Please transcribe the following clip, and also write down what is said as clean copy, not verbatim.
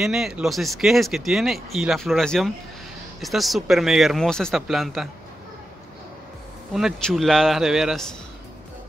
Tiene, los esquejes que tiene y la floración. Está súper mega hermosa esta planta. Una chulada, de veras.